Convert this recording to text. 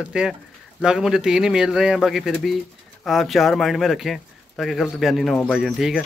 सकते हैं। लगभग मुझे 3 ही मिल रहे हैं, बाकी फिर भी आप 4 माइंड में रखें ताकि गलत बयानी ना हो भाईजान, ठीक है।